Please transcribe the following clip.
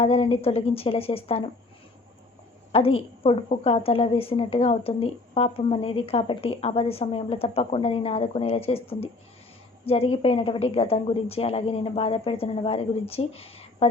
బాధలన్నీ తొలగించేలా చేస్తాను. అది పొడుపు ఖాతాలో వేసినట్టుగా అవుతుంది పాపం అనేది. కాబట్టి ఆపద సమయంలో తప్పకుండా నేను ఆదుకునేలా చేస్తుంది. జరిగిపోయినటువంటి గతం గురించి, అలాగే నేను బాధ పెడుతున్న వారి గురించి.